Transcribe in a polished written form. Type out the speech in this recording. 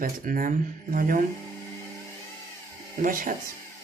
Nem nagyon. Vagy hát.